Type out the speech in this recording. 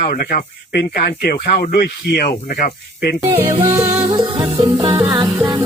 นะครับ เป็นการเกี่ยวข้าวด้วยเคียวนะครับ เป็น ว่า เป็นบ้าคลั่ง